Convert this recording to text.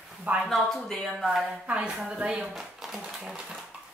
Vai. No, tu devi andare. Ah, io sono andata io. Ok.